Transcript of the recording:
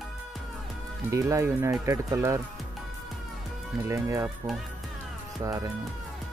डीला United colour मिलेंगे आपको सारे में।